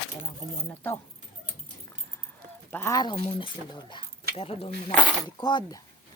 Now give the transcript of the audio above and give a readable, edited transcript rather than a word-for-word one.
Parang ko muna to. Paaraw muna si Lola. Pero doon muna ako sa likod.